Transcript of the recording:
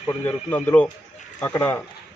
జరుగుతుంది. అందులో అక్కడ